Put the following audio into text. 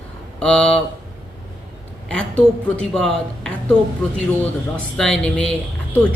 এত প্রতিবাদ, এত প্রতিরোধ, রাস্তায় নেমে এত।